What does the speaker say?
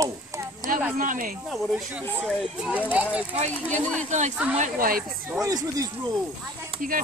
That was not me. No, well, they should have said whoever has. All right, you're gonna need like some wet wipes. What is with these rules? You got.